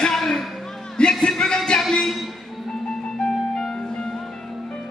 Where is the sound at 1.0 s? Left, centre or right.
Left.